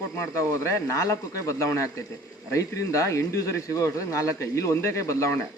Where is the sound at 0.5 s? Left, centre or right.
Left.